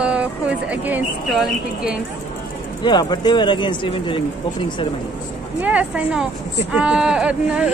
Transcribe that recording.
Who is against the Olympic Games. Yeah, but they were against even during opening ceremony. Yes, I know. No,